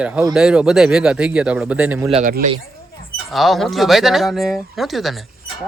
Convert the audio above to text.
હવ ડાયરો બધા ભેગા થઈ ગયા, તો આપણે બધાની મુલાકાત લઈ. હા, શું થયું ભાઈ તને? શું થયું તને?